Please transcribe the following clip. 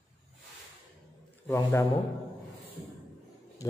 Ruang tamu.